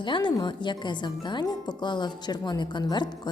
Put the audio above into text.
Глянемо, яке завдання поклала в червоний конверт.